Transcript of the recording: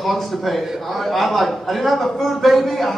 Constipated. I didn't have a food baby. I